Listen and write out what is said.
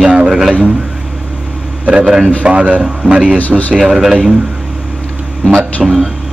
அவர்களையும், reverend father Maria Susai அவர்களையும் மற்றும்